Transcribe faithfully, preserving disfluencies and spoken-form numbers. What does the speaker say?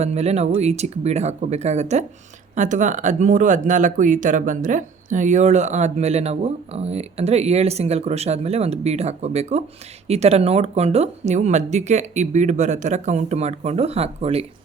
ಬಂದಮೇಲೆ ನಾವು ಈ ಚಿಕ್ಕ ಬೀಡ್ ಹಾಕ್ಕೋಬೇಕಾಗತ್ತೆ. ಅಥವಾ ಹದಿಮೂರು ಹದಿನಾಲ್ಕು ಈ ಥರ ಬಂದರೆ ಏಳು ಆದಮೇಲೆ ನಾವು, ಅಂದರೆ ಏಳು ಸಿಂಗಲ್ ಕ್ರೋಶ ಆದಮೇಲೆ ಒಂದು ಬೀಡ್ ಹಾಕ್ಕೋಬೇಕು. ಈ ಥರ ನೋಡಿಕೊಂಡು ನೀವು ಮಧ್ಯಕ್ಕೆ ಈ ಬೀಡ್ ಬರೋ ಥರ ಕೌಂಟ್ ಮಾಡಿಕೊಂಡು ಹಾಕ್ಕೊಳ್ಳಿ.